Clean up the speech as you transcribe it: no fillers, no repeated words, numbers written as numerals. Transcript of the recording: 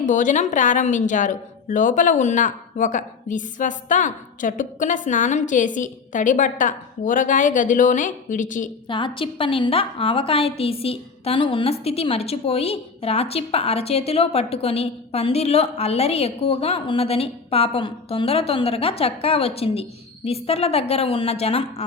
భోజనం ప్రారంభించారు. లోపల వున్న ఒక విశ్వస్త చటుక్కున స్నానం చేసి తడిబట్ట ఊరగాయ గదిలోనే విడిచి, రాచిప్పనిండా ఆవకాయ తీసి తను వున్నస్థితి మరిచిపోయి రాచిప్ప అరచేతిలో పట్టుకొని పందిర్లో అల్లరి ఎక్కువగా వున్నదని పాపం తొందర తొందరగా చక్కా వచ్చింది. విస్తర్ల దగ్గర వున్న జనం.